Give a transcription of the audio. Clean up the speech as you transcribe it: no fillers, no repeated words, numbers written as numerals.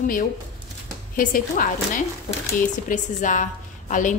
Meu receituário, né? Porque se precisar, além